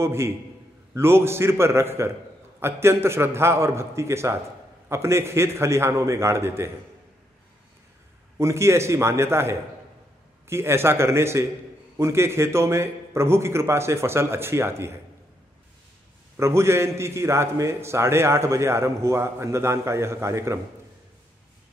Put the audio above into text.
भी लोग सिर पर रखकर अत्यंत श्रद्धा और भक्ति के साथ अपने खेत खलिहानों में गाड़ देते हैं। उनकी ऐसी मान्यता है कि ऐसा करने से उनके खेतों में प्रभु की कृपा से फसल अच्छी आती है। प्रभु जयंती की रात में 8:30 बजे आरंभ हुआ अन्नदान का यह कार्यक्रम।